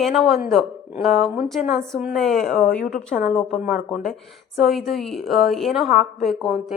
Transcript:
ಏನೋ ಒಂದು ಮುಂಚೆ ನಾನು ಸುಮ್ಮನೆ YouTube channel open ಮಾಡಿಕೊಂಡೆ. ಸೊ ಇದು ಏನೋ ಹಾಕಬೇಕು ಅಂತ.